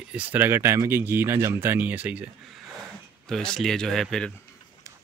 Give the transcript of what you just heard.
इस तरह का टाइम है कि घी ना जमता नहीं है सही से, तो इसलिए जो है फिर।